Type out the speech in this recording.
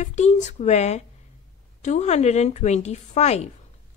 15 square 225.